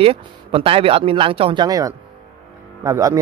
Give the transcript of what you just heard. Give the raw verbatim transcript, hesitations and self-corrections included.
ប៉ុន្តែវាអត់មានឡើងចុះអញ្ចឹងទេបាទបាទវាអត់មាន។